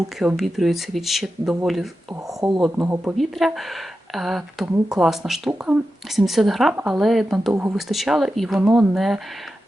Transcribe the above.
Руки обвітрюються від ще доволі холодного повітря, тому класна штука. 70 грам, але надовго вистачало, і воно не.